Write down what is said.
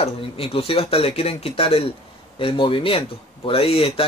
Inclusive hasta le quieren quitar el movimiento. Por ahí están.